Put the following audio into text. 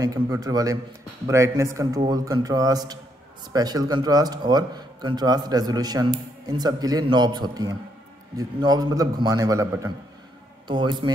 Computer वाले, brightness control, contrast, special contrast और contrast resolution, इन सब के लिए नॉब्स होती हैं। नॉब्स मतलब घुमाने वाला बटन। तो इसमें।